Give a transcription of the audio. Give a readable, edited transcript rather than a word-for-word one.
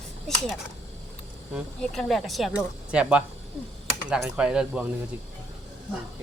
ไม่แซ่บ เฮ็ดครั้งแรกก็แซ่บโลด แซ่บบ่ ตักให้ข่อยเด้อบวงหนึ่งก็สิ